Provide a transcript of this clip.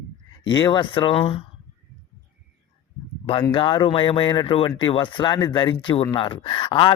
ఏ వస్త్రం? బంగారుమయమైనటువంటి వస్త్రాన్ని ధరించి ఉన్నారు. ఆ